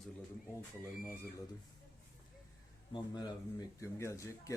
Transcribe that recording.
Hazırladım. Oltalarımı hazırladım. Muammer abimi bekliyorum. Gelecek.